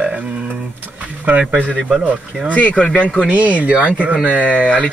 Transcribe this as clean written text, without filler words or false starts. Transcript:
Quella nel paese dei balocchi, no? Sì, col Bianconiglio, anche con Alice.